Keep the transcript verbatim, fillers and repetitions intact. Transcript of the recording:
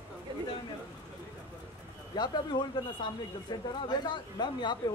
यहाँ पे अभी होल्ड करना, सामने एकदम सेंटर। हाँ वेट मैम यहाँ पे।